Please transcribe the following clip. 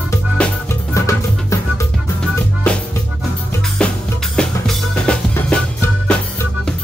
(no speech)